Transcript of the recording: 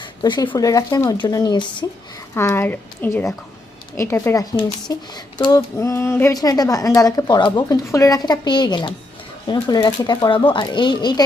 তো সেই ফুলের রাখি আমি ওর জন্য নিয়ে এসেছি। আর এই যে দেখো, এই টাইপের রাখি নিয়ে এসেছি। তো ভেবেছিলাম এটা দাদাকে পরাবো, কিন্তু ফুলের রাখিটা পেয়ে গেলাম, জন্য ফুলের রাখিটা পরাবো। আর এই।